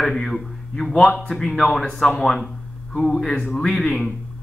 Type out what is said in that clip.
Of you. You want to be known as someone who is leading.